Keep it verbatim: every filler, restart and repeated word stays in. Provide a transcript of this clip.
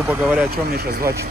Грубо говоря, что мне сейчас два четыре.